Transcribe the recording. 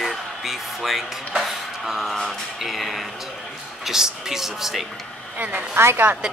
Beef flank, and just pieces of steak. And then I got the